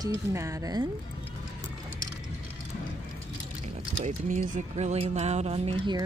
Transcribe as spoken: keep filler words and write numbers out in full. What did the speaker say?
Steve Madden. I'm gonna play the music really loud on me here.